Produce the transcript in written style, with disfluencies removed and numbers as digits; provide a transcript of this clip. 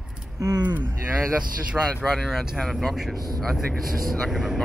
You know, that's just riding around town obnoxious. I think it's just like an obnoxious.